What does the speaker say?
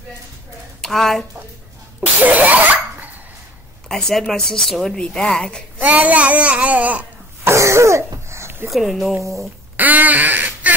Hi. I said my sister would be back. You're gonna know.